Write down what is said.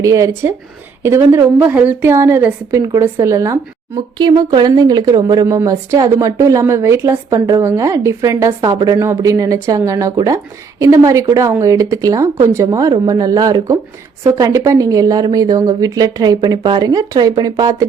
Ready ஆயிடுச்சு. இது வந்து ரொம்ப ஹெல்த்தியான ரெசிபின்னு கூட சொல்லலாம். முக்கியமாக குழந்தைங்களுக்கு ரொம்ப ரொம்ப மஸ்ட்டு. அது மட்டும் இல்லாமல் வெயிட் லாஸ் பண்ணுறவங்க டிஃப்ரெண்ட்டாக சாப்பிடணும் அப்படின்னு நினச்சாங்கன்னா கூட இந்த மாதிரி கூட அவங்க எடுத்துக்கலாம். கொஞ்சமாக ரொம்ப நல்லா இருக்கும். ஸோ கண்டிப்பாக நீங்கள் எல்லாருமே இதை உங்கள் வீட்டில் ட்ரை பண்ணி பாருங்கள். ட்ரை பண்ணி பார்த்துட்டு.